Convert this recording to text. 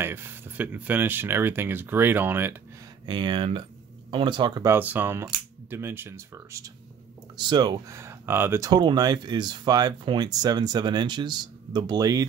The fit and finish and everything is great on it, and I want to talk about some dimensions first. So the total knife is 5.77 inches. The blade